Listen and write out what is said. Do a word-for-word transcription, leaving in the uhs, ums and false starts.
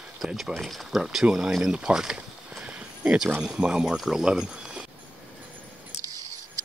Edge by Route two oh nine in the park. I think it's around mile marker eleven.